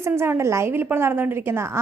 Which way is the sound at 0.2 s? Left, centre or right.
Right.